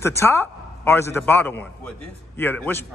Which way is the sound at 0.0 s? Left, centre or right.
Centre.